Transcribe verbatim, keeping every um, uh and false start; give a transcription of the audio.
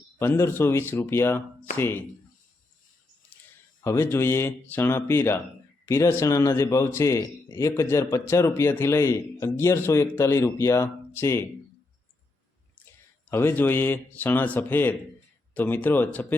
પંદરસો વીસ રૂપિયા છે. હવે જોઈએ ચણા પીરા. પીરા ચણાના જે ભાવ છે એક હજાર પચાસ રૂપિયાથી લઈ અગિયારસો એકતાલીસ રૂપિયા છે. હવે જોઈએ ચણા સફેદ. તો મિત્રો, સફેદ.